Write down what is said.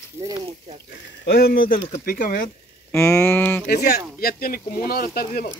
Miren, muchachos. Oye, no es de los que pican, ¿verdad? Ese ya tiene como una hora estar diciendo.